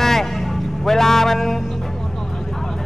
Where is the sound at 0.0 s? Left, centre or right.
Centre.